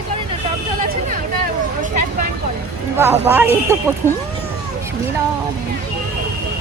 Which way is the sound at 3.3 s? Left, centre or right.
Centre.